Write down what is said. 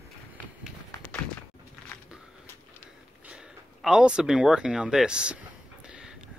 I've also been working on this.